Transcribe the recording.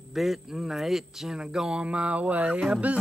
Bit and I itch and I go on my way.